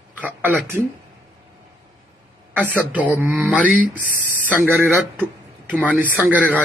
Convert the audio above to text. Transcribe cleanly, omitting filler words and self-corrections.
Xa Ala tin, a sa dɔxɔ Mari Sangare ra, Tumani Sangare xa.